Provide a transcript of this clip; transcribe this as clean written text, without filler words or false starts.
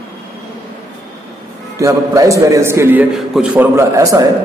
तो यहाँ पर प्राइस वेरिएंस के लिए कुछ फॉर्मूला ऐसा है।